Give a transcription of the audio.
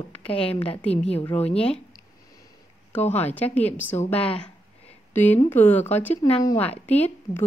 các em đã tìm hiểu rồi nhé. Câu hỏi trắc nghiệm số 3. Tuyến vừa có chức năng ngoại tiết.